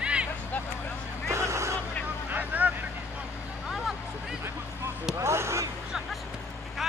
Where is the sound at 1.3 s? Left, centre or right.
Right.